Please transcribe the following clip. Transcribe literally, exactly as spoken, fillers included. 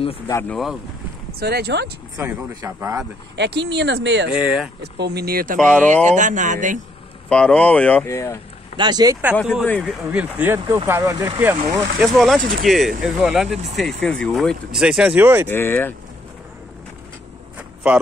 Na Cidade Nova. O senhor é de onde? De São João da Chapada. É aqui em Minas mesmo? É. Esse povo mineiro também Farol. É danado, é. Hein? Farol aí, ó. É. Dá jeito pra Só tudo. Que eu cedo, porque o farol dele queimou. Esse volante é de quê? Esse volante é de seiscentos e oito. De seiscentos e oito? É. Farol.